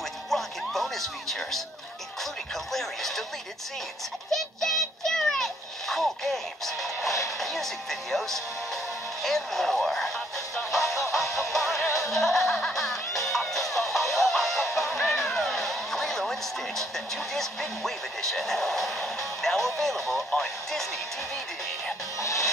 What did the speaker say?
With rockin' bonus features, including hilarious deleted scenes. Attention tourists! Cool games, music videos, and more. Lilo and Stitch, the 2-disc Big Wave Edition. Now available on Disney DVD.